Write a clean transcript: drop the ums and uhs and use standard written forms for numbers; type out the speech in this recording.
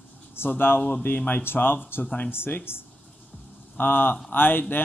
So that will be my 12, 2 times 6. I then